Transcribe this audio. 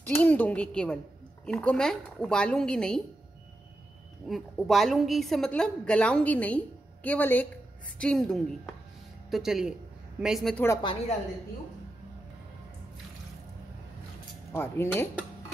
Steam दूंगी केवल, इनको मैं उबालूंगी नहीं, उबालूंगी इसे मतलब गलाऊंगी नहीं, केवल एक स्टीम दूंगी। तो चलिए मैं इसमें थोड़ा पानी डाल देती हूँ और इन्हें।